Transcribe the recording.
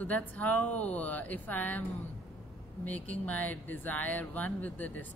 So that's how, if I am making my desire one with the